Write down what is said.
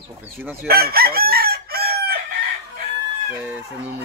Porque sí nacieron los cuatro. Se nos